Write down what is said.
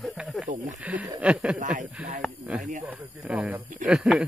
ตรงลายเนี่ย เออ